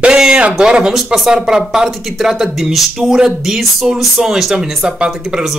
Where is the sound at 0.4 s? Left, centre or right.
Centre.